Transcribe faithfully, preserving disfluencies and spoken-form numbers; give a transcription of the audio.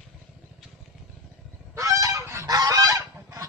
(no speech)